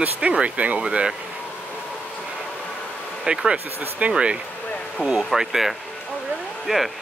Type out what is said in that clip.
The stingray thing over there. Hey Chris, it's the stingray pool right there. Oh really? Yeah.